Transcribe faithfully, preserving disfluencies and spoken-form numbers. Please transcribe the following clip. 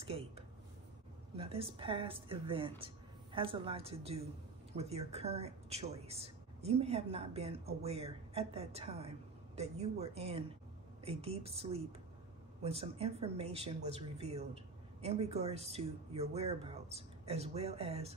Escape. Now, this past event has a lot to do with your current choice. You may have not been aware at that time that you were in a deep sleep when some information was revealed in regards to your whereabouts, as well as